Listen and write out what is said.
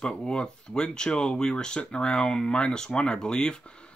But with wind chill, we were sitting around -1, I believe.